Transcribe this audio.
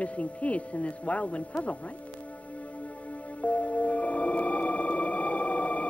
Missing piece in this Wildwind puzzle, right?